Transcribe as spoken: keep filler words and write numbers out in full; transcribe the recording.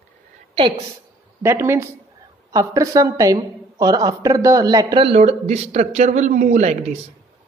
X, that means after some time or after the lateral load, this structure will move like this.